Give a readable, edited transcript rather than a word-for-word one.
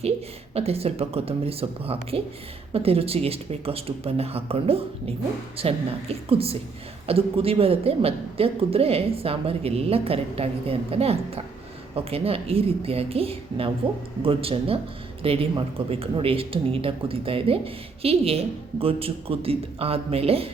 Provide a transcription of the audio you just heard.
ಮತ್ತು ಸ್ವಲ್ಪ ಕೊತ್ತಂಬರಿ ಸೊಪ್ಪು ಹಾಕಿ, ಮತ್ತು ರುಚಿಗೆ ಎಷ್ಟು ಬೇಕೋ ಅಷ್ಟು ಉಪ್ಪನ್ನು ಹಾಕ್ಕೊಂಡು ನೀವು ಚೆನ್ನಾಗಿ ಕುದಿಸಿ. ಅದು ಕುದಿ ಬರುತ್ತೆ. ಮಧ್ಯ ಕುದ್ರೆ ಸಾಂಬಾರಿಗೆಲ್ಲ ಕರೆಕ್ಟಾಗಿದೆ ಅಂತಲೇ ಅರ್ಥ. ಓಕೆನಾ? ಈ ರೀತಿಯಾಗಿ ನಾವು ಗೊಜ್ಜನ್ನು ರೆಡಿ ಮಾಡ್ಕೋಬೇಕು. ನೋಡಿ, ಎಷ್ಟು ನೀಟಾಗಿ ಕುದೀತಾ ಇದೆ. ಹೀಗೆ ಗೊಜ್ಜು ಕುದ್ದಿದ್ದು ಆದಮೇಲೆ.